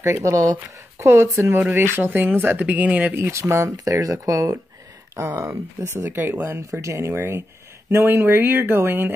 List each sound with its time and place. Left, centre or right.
0.0 s speech: right
0.9 s speech: right
2.0 s speech: right
3.2 s speech: right
3.7 s speech: right
6.1 s speech: right
6.7 s speech: right